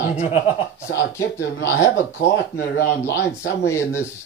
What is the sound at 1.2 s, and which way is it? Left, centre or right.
Speech, left.